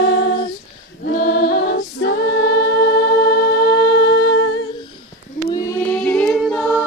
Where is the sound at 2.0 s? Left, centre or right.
Left.